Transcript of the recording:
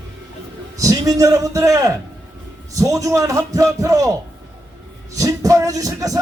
시민 여러분들의 소중한 한 표 한 표로 심판해 주실 것을.